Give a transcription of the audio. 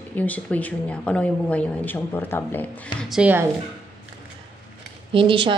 Yung situation niya, kung ano yung buhay niya, hindi siya komportable. So, yan. Hindi siya